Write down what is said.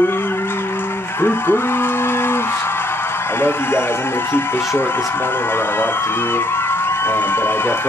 Poopers. I love you guys. I'm going to keep this short this morning. I got a lot to do, but I definitely